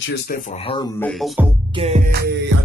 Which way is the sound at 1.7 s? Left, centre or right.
Centre.